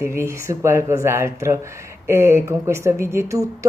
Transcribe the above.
Su qualcos'altro. E con questo video è tutto.